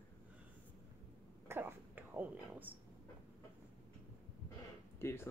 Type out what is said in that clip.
Cut off your toenails. Get yourself.